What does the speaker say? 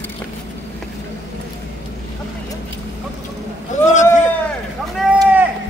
현솔아 뒤에. 정리!